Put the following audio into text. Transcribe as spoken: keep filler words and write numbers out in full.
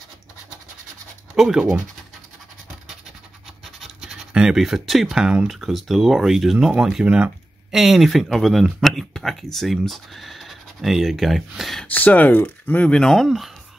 Oh, we got one. And it'll be for two pounds because the lottery does not like giving out anything other than money back, it seems. There you go. So, moving on.